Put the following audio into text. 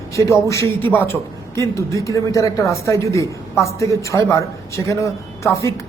সেটি অবশ্যই ইতিবাচক। কিন্তু 2 কিলোমিটার একটা রাস্তায় যদি 5 থেকে 6 বার সেখানে ট্রাফিক